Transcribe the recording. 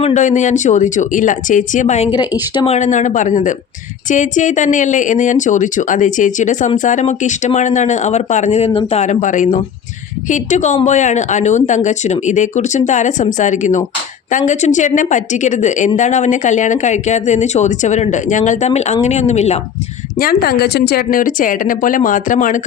ഉണ്ടോ എന്ന് ഞാൻ ചോദിച്ചു. ഇല്ല, ചേച്ചിയെ ഭയങ്കര ഇഷ്ടമാണെന്നാണ് പറഞ്ഞത്. ചേച്ചിയായി തന്നെയല്ലേ എന്ന് ഞാൻ ചോദിച്ചു. അതെ, ചേച്ചിയുടെ സംസാരമൊക്കെ ഇഷ്ടമാണെന്നാണ് അവർ പറഞ്ഞതെന്നും താരം പറയുന്നു. ഹിറ്റ് കോംബോയാണ് അനുവും തങ്കച്ചനും. ഇതേക്കുറിച്ചും താരം സംസാരിക്കുന്നു. തങ്കച്ചൻ ചേട്ടനെ പറ്റിക്കരുത്, എന്താണ് അവനെ കല്യാണം കഴിക്കാത്തതെന്ന് ചോദിച്ചവരുണ്ട്. ഞങ്ങൾ തമ്മിൽ അങ്ങനെയൊന്നുമില്ല. ഞാൻ തങ്കച്ചൻ ചേട്ടനെ ഒരു ചേട്ടനെ പോലെ മാത്രമാണ്.